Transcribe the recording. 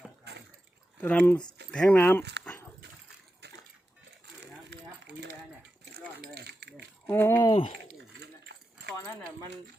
จะทำแท้งน้ำ น้ำนี่ครับปุ๋ยเลยฮะเนี่ยสุดยอดเลยเนี่ย โอ้ ตอนนั้นน่ะมัน